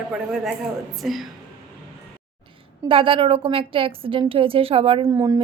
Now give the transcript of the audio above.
তারপরে আবার দেখা হচ্ছে। দাদার ওরকম একটা অ্যাক্সিডেন্ট হয়েছে, সবার মন।